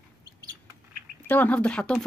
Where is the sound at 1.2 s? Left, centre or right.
Left.